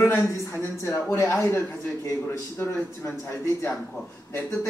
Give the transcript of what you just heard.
결혼한 지 4년째라 올해 아이를 가질 계획으로 시도를 했지만 잘 되지 않고 내 뜻대로.